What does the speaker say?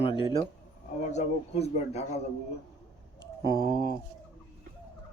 লিলো। আবার যাবো খুঁজবার, ঢাকা যাবো। ও।